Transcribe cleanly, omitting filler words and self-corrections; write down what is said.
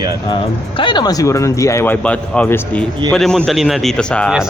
Kaya naman siguro ng DIY, but obviously, pwede mong dalhin na dito sa